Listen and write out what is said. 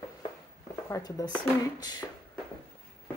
Quarto da suíte.